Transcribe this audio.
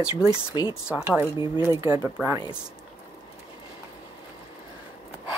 It's really sweet, so I thought it would be really good with brownies.